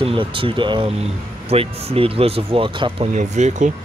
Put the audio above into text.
Similar to the brake fluid reservoir cap on your vehicle.